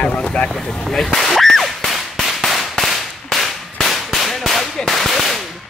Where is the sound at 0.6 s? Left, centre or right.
Centre.